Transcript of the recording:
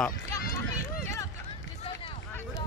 Up.